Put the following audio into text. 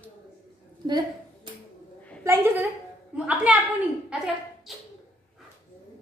दे दे, flying kiss दे दे, अपने आप को नहीं, ऐसे कर।